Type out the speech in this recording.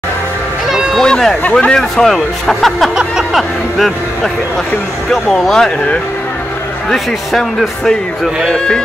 Go in there, go in near the toilets. Then I can got more light here. This is Sound of Thieves and they're